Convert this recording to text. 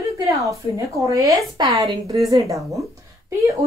ഒരു ഗ്രാഫിന് കുറേ spanning trees ഉണ്ടാവും. ഈ